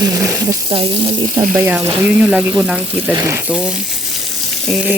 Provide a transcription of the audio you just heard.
Basta yung maliit na bayawak, yun yung lagi ko nakikita dito. Eh,